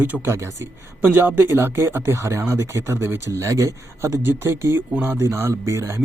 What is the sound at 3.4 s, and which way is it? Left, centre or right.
Speech, right.